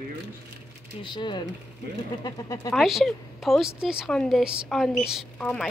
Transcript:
You should. Yeah. I should post this on my.